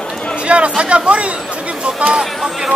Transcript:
지아라 살짝 머리 숙이면 좋다. 어깨로.